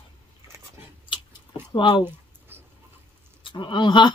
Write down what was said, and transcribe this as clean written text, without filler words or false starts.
Wow. Ang anghang.